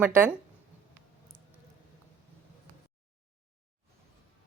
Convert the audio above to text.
मटण.